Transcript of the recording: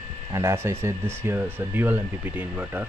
And as I said, this here is a dual MPPT inverter.